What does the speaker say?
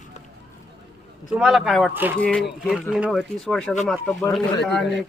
तुम्हाला काय वाटतं की हे 30 वर्षाचा मातब्बर नेता आणि